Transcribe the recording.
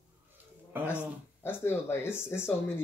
I still like it's so many.